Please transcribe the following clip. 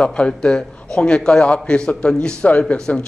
응답할 때 홍해가의 앞에 있었던 이스라엘 백성.